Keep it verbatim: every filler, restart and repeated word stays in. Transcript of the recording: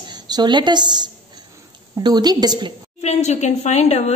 So let us do the display. Friends, you can find our